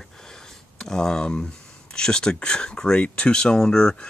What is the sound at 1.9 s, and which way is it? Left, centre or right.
Speech, centre.